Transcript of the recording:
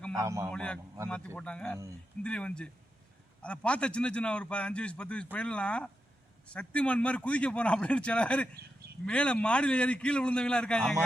மொழியாக மாற்றி போட்டாங்க. ஹிந்திலேயும் வந்துச்சு. அதை பார்த்த சின்ன சின்ன ஒரு 5 வயசு 10 வயசு பையன்லாம் சக்திமான் மாதிரி குதிக்க போகிறான் அப்படின்னு சில பேர் மேலே மாடியில் ஏறி கீழே விழுந்தவங்களா இருக்காங்க.